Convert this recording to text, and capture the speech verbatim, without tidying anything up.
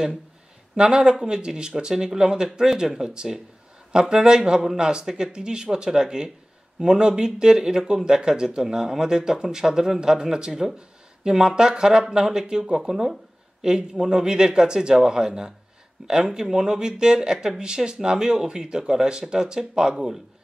নানা রকমের জিনিস করছেন, এগুলো আমাদের প্রয়োজন হচ্ছে। আপনারাই ভাবুন না, আজ থেকে তিরিশ বছর আগে মনোবিদদের এরকম দেখা যেত না। আমাদের তখন সাধারণ ধারণা ছিল যে মাথা খারাপ না হলে কেউ কখনো এই মনোবিদের কাছে যাওয়া হয় না। এমনকি মনোবিদদের একটা বিশেষ নামেও অভিহিত করা হয়, সেটা হচ্ছে পাগল।